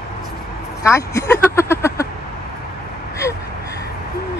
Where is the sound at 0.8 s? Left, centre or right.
Centre.